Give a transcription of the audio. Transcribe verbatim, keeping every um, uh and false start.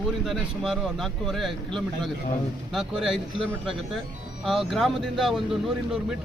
ಊರಿಂದಾನೇ ಸುಮಾರು ನಾಲ್ಕೂವರೆ ಕಿಲೋಮೀಟರ್ ಆಗುತ್ತೆ, ನಾಲ್ಕೂವರೆ ಐದು ಕಿಲೋಮೀಟರ್ ಆಗುತ್ತೆ. ಆ ಗ್ರಾಮದಿಂದ ಒಂದು ನೂರಿನ್ನೂರು ಮೀಟರ್.